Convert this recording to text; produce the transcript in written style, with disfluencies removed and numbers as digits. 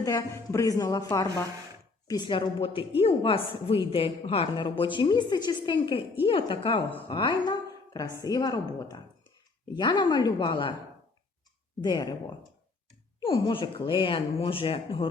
Де бризнула фарба після роботи, і у вас вийде гарне робоче місце чистеньке, і отака охайна, красива робота. Я намалювала дерево. Ну, може, клен, може,